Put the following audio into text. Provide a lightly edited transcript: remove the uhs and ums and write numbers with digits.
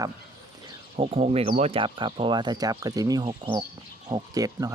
66นี่ก็บ่จับครับ เพราะว่าถ้าจับก็จะมี66 67เนาะ